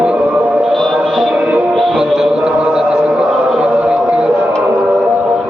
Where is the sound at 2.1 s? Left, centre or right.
Centre.